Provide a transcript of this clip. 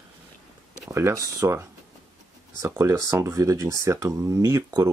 Olha só. Essa coleção do Vida de Inseto Micro.